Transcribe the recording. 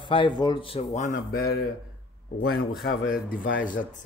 5 volts, 1 ampere when we have a device that